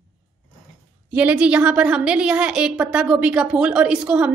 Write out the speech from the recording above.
ये ले जी, यहाँ पर हमने लिया है एक पत्ता गोभी का फूल और इसको हमने